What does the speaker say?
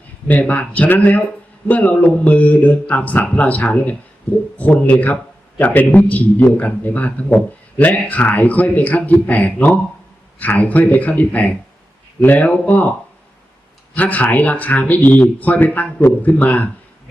แม่บ้าน ฉะนั้นแล้วเมื่อเราลงมือเดินตามศาสตร์พระราชาแล้วเนี่ยทุกคนเลยครับจะเป็นวิถีเดียวกันในบ้านทั้งหมด และขายค่อยไปขั้นที่8เนาะขายค่อยไปขั้นที่8แล้วก็ ถ้าขายราคาไม่ดีค่อยไปตั้งกลุ่มขึ้นมา